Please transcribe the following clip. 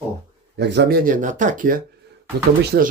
O, jak zamienię na takie, no to myślę, że